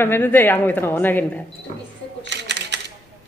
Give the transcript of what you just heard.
Mene de ang itana onagen ba.